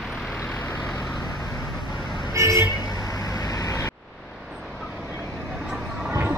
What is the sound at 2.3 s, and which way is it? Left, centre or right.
Vehicle, right.